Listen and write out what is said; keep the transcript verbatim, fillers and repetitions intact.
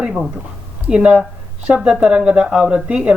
ಬರೀಬಹುದು. ಇನ್ನು ಶಬ್ದ ತರಂಗದ ಆವೃತ್ತಿ.